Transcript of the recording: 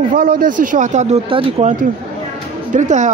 O valor desse short adulto tá de quanto? R$ 30.